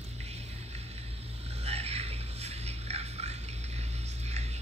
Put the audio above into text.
الله يرحمك ويغفر لك ويعفو عنك.